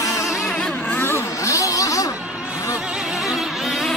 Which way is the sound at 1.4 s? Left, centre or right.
Left.